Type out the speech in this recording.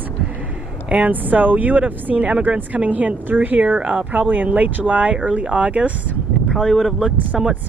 And so you would have seen emigrants coming in through here probably in late July, early August. It probably would have looked somewhat